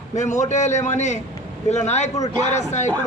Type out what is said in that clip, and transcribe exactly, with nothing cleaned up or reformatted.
మేము ఓటేయలేమని వీళ్ళ నాయకుడు, టీఆర్ఎస్ నాయకుడు.